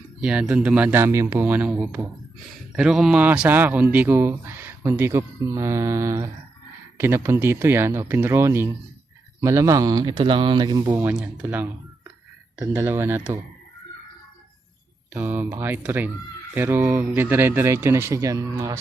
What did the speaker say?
Yan, doon dumadami yung bunga ng upo. Pero kung mga kasaka, kung di ko kinapon dito yan o pinroning, malamang ito lang ang naging bunga niya. Ito lang. Itong dalawa na to. Ito, baka ito rin. Pero dire-diretso na siya dyan, mga.